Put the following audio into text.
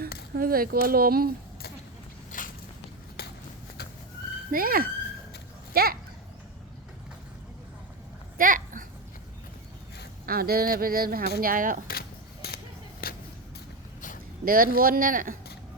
เลยกลัวล้ม เนี่ย จ๊ะ จ๊ะ อ้าวเดินไปเดินไปหาคุณยายแล้ว เดินวนนั่นน่ะ